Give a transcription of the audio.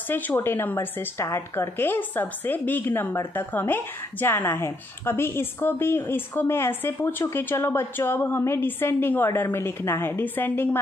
सबसे छोटे नंबर से स्टार्ट करके सबसे बिग नंबर तक हमें जाना है। अभी इसको मैं ऐसे पूछूं कि चलो बच्चों, अब हमें डिसेंडिंग ऑर्डर में लिखना है। डिसेंडिंग।